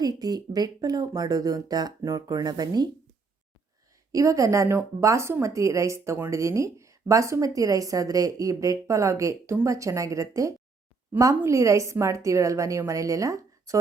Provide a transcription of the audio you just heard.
ರೀತಿ ಬ್ರೆಡ್ ಪಲಾವ್ ಮಾಡೋದು ಅಂತ ನೋಡ್ಕೊಳ್ಳೋಣ ಬನ್ನಿ. ಇವಾಗ ನಾನು ಬಾಸುಮತಿ ರೈಸ್ ತೊಗೊಂಡಿದ್ದೀನಿ. ಬಾಸುಮತಿ ರೈಸ್ ಆದರೆ ಈ ಬ್ರೆಡ್ ಪಲಾವ್ಗೆ ತುಂಬ ಚೆನ್ನಾಗಿರುತ್ತೆ. ಮಾಮೂಲಿ ರೈಸ್ ಮಾಡ್ತೀರಲ್ವ ನೀವು ಮನೇಲೆಲ್ಲ, ಸೊ.